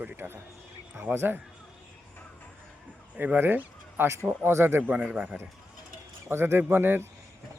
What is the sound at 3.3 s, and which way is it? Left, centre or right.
Speech, right.